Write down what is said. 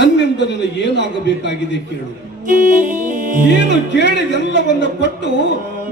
ನನ್ನಿಂದ ನಿನಗೆ ಏನಾಗಬೇಕಾಗಿದೆ ಕೇಳು. ನೀನು ಕೇಳಿದೆಲ್ಲವನ್ನು ಕೊಟ್ಟು.